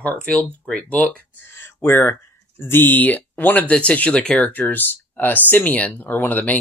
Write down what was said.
Heartfield, great book, where the one of the titular characters, Simeon, or one of the main